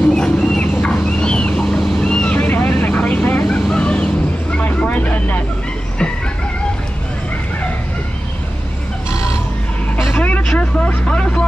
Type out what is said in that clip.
Straight ahead in the crate there, my friend Annette. And to tell you the truth, folks, butterfly.